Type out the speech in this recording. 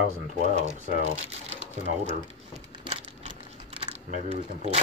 2012, so it's an older. Maybe we can pull.